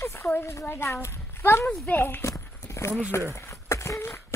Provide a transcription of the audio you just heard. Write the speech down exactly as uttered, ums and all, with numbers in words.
Coisas legais. Vamos ver. Vamos ver.